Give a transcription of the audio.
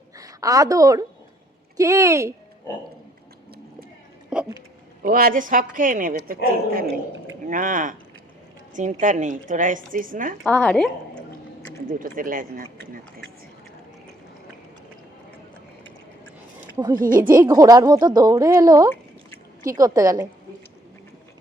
আদর কি? ও আজ সব খেয়ে নেবে, তোর চিন্তা নেই। না, চিন্তা নেই, তোরা এসছিস না। আহারে, দুটোতে লেজ নাড়তে নাড়তে এসছে। ওই যে ঘোড়ার মতো দৌড়ে এলো, কি করতে গেলে?